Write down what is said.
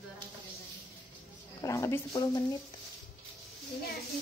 Kurang lebih 10 menit.